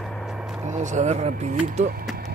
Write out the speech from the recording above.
Vamos a ver rapidito.